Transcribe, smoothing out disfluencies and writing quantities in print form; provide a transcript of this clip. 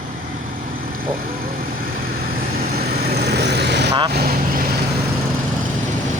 Oh. Ha?